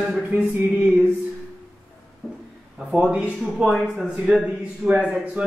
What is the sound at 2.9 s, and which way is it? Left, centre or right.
A man's voice, centre.